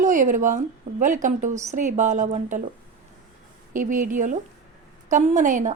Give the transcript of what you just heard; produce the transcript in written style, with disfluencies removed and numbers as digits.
Hello everyone, welcome to Sri Bala వంటలు. ఈ వీడియోలో కమ్మనైన